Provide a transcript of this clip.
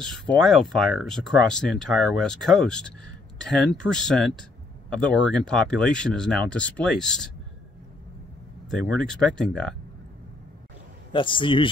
Wildfires across the entire West Coast. 10% of the Oregon population is now displaced. They weren't expecting that. That's the usual.